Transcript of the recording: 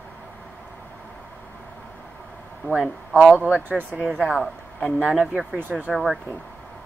When all the electricity is out and none of your freezers are working.